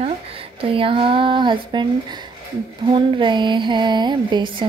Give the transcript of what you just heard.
तो यहाँ हस्बैंड भून रहे हैं बेसन।